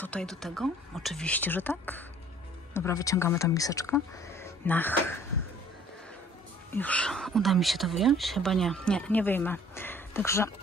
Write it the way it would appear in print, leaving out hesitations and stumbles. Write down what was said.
Tutaj do tego? Oczywiście, że tak. Dobra, wyciągamy tą miseczkę. Nach. Już uda mi się to wyjąć? Chyba nie. Nie, nie wyjmę. Także.